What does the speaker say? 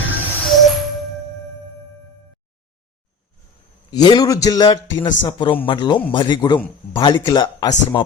ఏలూరు జిల్లా టీనర్సాపురం మండలం మర్రిగూడెం బాలికల ఆశ్రమ